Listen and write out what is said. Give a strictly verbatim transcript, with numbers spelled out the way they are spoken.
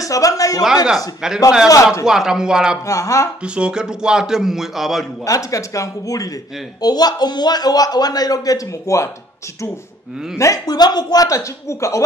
Kubanga nga tetunayagala kukwata muwalabu, tusooke tukwate mmwe abali wa. Ati kati kankubuulire, owa omuwa owa, owa Nile Gate mukwate, kituufu, mm. Naye bwe bamukwata kigguka oba.